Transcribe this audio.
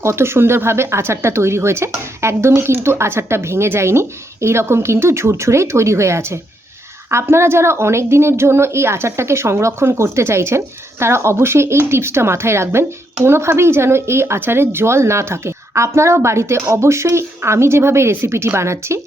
কত সুন্দরভাবে আচারটা তৈরি হয়েছে, একদমই কিন্তু আচারটা ভেঙে যায়নি, এই রকম কিন্তু ঝুরঝুরেই তৈরি হয়ে আছে। আপনারা যারা অনেক দিনের জন্য এই আচারটাকে সংরক্ষণ করতে চাইছেন তারা অবশ্যই এই টিপসটা মাথায় রাখবেন, কোনোভাবেই যেন এই আচারের জল না থাকে। আপনারাও বাড়িতে অবশ্যই আমি যেভাবে রেসিপিটি বানাচ্ছি।